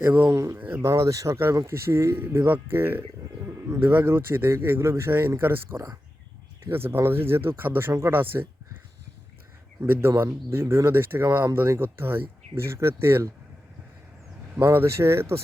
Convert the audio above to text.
এবং বাংলাদেশ সরকার এবং কৃষি বিভাগের উচিত এগুলো বিষয়ে এনকারেজ করা, ঠিক আছে। বাংলাদেশে যেহেতু খাদ্য সংকট আছে বিদ্যমান, বিভিন্ন দেশ থেকে আমার আমদানি করতে হয়, বিশেষ করে তেল। বাংলাদেশে তো।